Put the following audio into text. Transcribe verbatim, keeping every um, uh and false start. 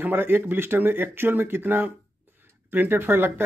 हमारा एक ब्लिस्टर में एक्चुअल में कितना प्रिंटेड फॉइल लगता है।